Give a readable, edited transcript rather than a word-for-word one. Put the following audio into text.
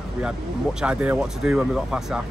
We had much idea what to do when we got past half.